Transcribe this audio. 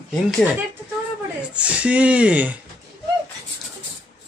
எங்க? அதை எடுத்து தூர போடு. சீ.